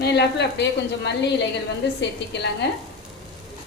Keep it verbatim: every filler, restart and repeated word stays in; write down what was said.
மேலாப்பில் அப்படியே கொஞ்சம் மல்லி இலைகள் வந்து சேர்த்திக்கலாங்க.